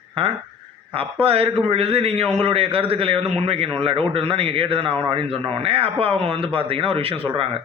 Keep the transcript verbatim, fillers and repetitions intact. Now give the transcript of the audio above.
ஆ அப்போ இருக்கும் பொழுது நீங்கள் உங்களுடைய கருத்துக்களை வந்து முன்வைக்கணும்ல, டவுட் இருந்தால் நீங்கள் கேட்டு தானே ஆகணும் அப்படின்னு சொன்ன உடனே அப்போ அவங்க வந்து பார்த்தீங்கன்னா ஒரு விஷயம் சொல்கிறாங்க.